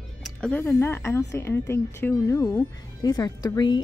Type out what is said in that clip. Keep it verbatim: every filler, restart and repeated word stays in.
Other than that, I don't see anything too new. These are three.